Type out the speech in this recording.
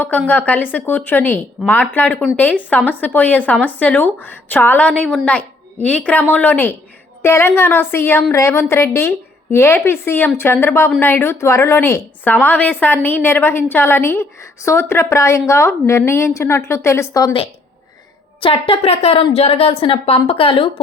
పూర్వకంగా కలిసి కూర్చొని మాట్లాడుకుంటే సమస్య పోయే సమస్యలు చాలానే ఉన్నాయి. ఈ క్రమంలోనే Telangana CM Revanth Reddy, AP CM Chandrababu Naidu త్వరలోనే సమావేశాన్ని నిర్వహించాలని సూత్రప్రాయంగా నిర్ణయించినట్లు తెలుస్తోంది. చట్ట ప్రకారం జరగాల్సిన పంపకాలు.